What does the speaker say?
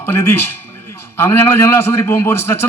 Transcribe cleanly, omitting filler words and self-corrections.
അപ്പൊ ലതീഷ് അങ്ങനെ ഞങ്ങൾ ജനറൽ ആശുപത്രി പോകുമ്പോൾ ഒരു സ്ട്രെച്ചർ.